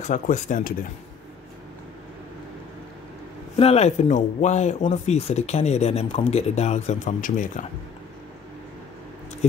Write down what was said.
Ask a question today. Mi woulda like fi know why unu feel seh di Canadian dem come get di dogs dem from Jamaica.